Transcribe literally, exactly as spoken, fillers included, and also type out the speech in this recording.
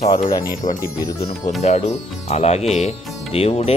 అనేటువంటి బిరుదును పొందాడు. అలాగే దేవుడే.